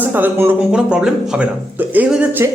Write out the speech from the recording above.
তাদের কোনো রকম কোনো প্রবলেম হবে না। তো এই হয়ে যাচ্ছে।